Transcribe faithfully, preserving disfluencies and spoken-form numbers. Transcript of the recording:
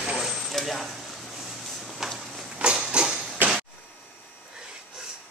Yeah, yeah.